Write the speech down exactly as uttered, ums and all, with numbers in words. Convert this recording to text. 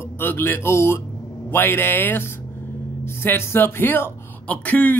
Ugly old white ass sets up here, accused.